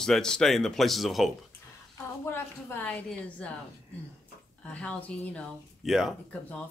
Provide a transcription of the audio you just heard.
That stay in the Places of Hope? What I provide is housing, you know. Yeah. It comes all